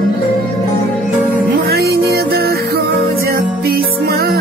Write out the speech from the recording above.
Мои не доходят письма.